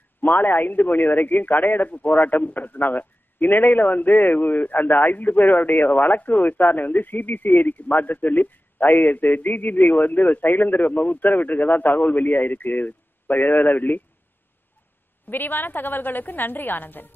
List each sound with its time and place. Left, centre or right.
0.4 s a man's voice: left
15.2 s a man's voice: left